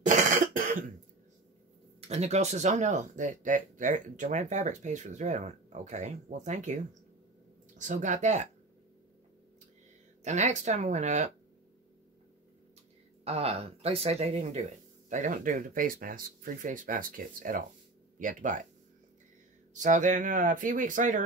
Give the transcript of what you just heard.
And the girl says, oh no, that Joann Fabrics pays for the thread. I went, okay, well, thank you. So got that. The next time I went up, they said they didn't do it. They don't do the face mask, free face mask kits at all. You have to buy it. So then a few weeks later,